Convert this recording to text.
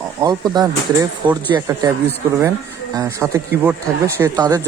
অল্প দামের ভিতরে 4G একটা ট্যাব ইউজ করবেন, সাথে কিবোর্ড থাকবে, সে তাদের।